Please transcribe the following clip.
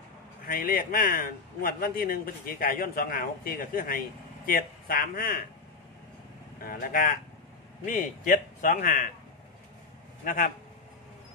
ให้เลขมางวดวันที่ 1 พฤศจิกายน 2564 ก็คือให้ 735 แล้วก็มี 725 นะครับ